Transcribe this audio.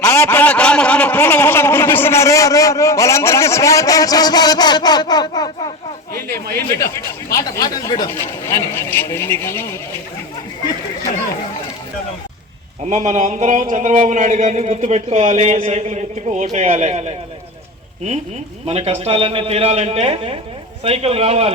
నవాపల్లె గ్రామస్తులు పూల వర్షం కురిపిస్తున్నారు. వాళ్ళందరికీ స్వాగతం, సుస్వాగతం. అమ్మ, మనం అందరం చంద్రబాబు నాయుడు గారిని గుర్తు పెట్టుకోవాలి. సైకిల్ గుర్తుకు ఓటేయాలి. మన కష్టాలన్నీ తీరాలంటే సైకిల్ రావాలి.